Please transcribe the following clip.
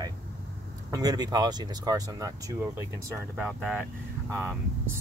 I'm going to be polishing this car, so I'm not too overly concerned about that.